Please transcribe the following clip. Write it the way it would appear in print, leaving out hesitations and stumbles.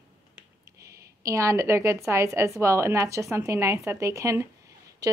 And they're good size as well, and that's just something nice that they can just